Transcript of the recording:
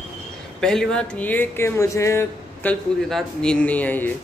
पहली बात ये कि मुझे कल पूरी रात नींद नहीं आई है।